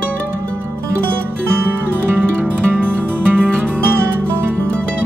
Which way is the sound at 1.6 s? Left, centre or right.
Right.